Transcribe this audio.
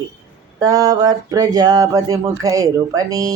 తావత్ ప్రజాపతిముఖైరుపనీయతే.